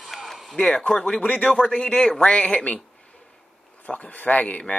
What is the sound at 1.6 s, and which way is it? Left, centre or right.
Speech, left.